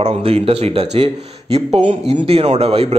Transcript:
படம் வந்து industry hit ஆச்சு. இப்போவும் இந்தியனோட வைப்.